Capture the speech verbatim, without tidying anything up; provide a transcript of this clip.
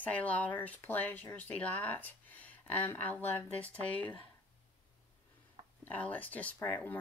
Estee Lauder's Pleasure's Delight. Um, I love this too. Uh, let's just spray it one more.